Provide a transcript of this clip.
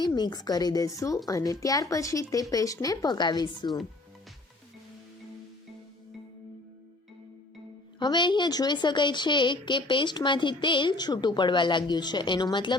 Mix કરી દઈશું અને ત્યાર પછી તે પેસ્ટને પકાવીશું. હવે અહીંયા જોઈ શકાય છે કે પેસ્ટમાંથી તેલ છૂટું પડવા લાગ્યું છે. એનો મતલબ